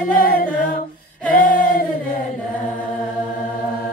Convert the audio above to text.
La la, la la la.